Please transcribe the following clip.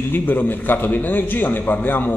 Il libero mercato dell'energia, ne parliamo.